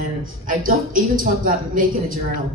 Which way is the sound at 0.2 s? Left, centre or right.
Right.